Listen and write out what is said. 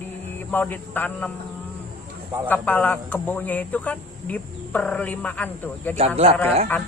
Mau ditanam kepala kebonya itu kan di perlimaan tuh. Jadi antara Caglak ya?